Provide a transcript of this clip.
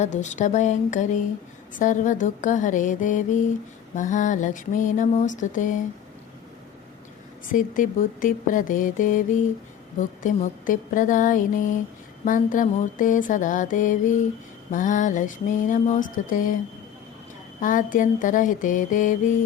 దుష్టభయంకరి సర్వదుఃఖహరే దేవి మహాలక్ష్మీ నమోస్తుతే. సిద్ధిబుద్ధిప్రదే దేవి భుక్తిముక్తిప్రదాయిని మంత్రమూర్తే సదా దేవి మహాలక్ష్మీ నమోస్తుతే. ఆద్యంతరహితే దేవి.